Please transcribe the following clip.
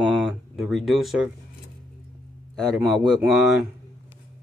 On the reducer, added my whip line.